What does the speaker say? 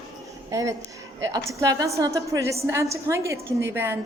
Evet. Atıklardan Sanata projesinde en çok hangi etkinliği beğendin?